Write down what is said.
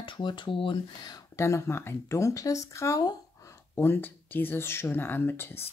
Naturton, dann nochmal ein dunkles Grau und dieses schöne Amethyst.